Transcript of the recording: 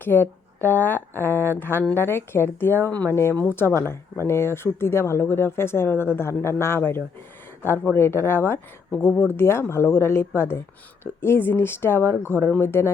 খেরটা ধানটারে খের দিয়া মানে মোচা বানায়, মানে সুতি দিয়া ভালো করে ফেঁচায় যাতে ধানটা না বাইর হয়। তারপরে এটারে আবার গোবর দিয়া ভালো করে লেপা দেয়। তো এই জিনিসটা আবার ঘরের মধ্যে না।